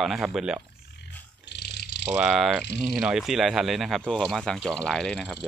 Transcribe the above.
นะครับ เบิดแล้ว เพราะว่ามีพี่น้องเอฟซีหลายท่านเลยนะครับ โทรเข้ามาสั่งจองหลายเลยนะครับ